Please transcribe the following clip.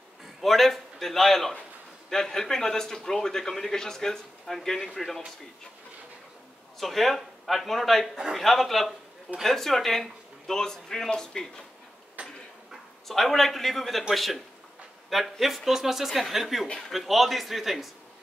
What if they lie a lot? They are helping others to grow with their communication skills and gaining freedom of speech. So here at Monotype, we have a club who helps you attain those freedom of speech. So I would like to leave you with a question that if Toastmasters can help you with all these three things,